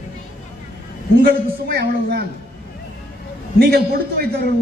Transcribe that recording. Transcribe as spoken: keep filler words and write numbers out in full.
உங்களுக்கு சுமை அவ்வளவுதான். நீங்கள் கொடுத்து வைத்தவர்கள்.